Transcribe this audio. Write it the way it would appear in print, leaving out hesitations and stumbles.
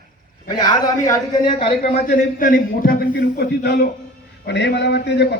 म्हणजे आज आम्ही या ठिकाणी या कार्यक्रमाच्या निमित्ताने मोठ्या संख्येने उपस्थित झालो, पण हे मला वाटते जे.